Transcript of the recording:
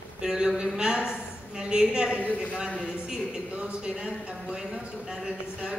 Pero lo que más me alegra es lo que acaban de decir, que todos eran tan buenos y tan realizados.